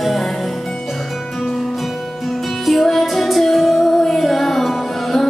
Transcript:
You had to do it all.